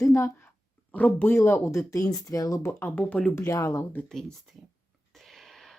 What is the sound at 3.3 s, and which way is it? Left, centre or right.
Speech, left.